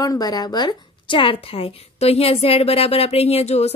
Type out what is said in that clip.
બરાબર 4 થાય. તો અહીંયા ઝેડ બરાબર આપણે અહીંયા જો.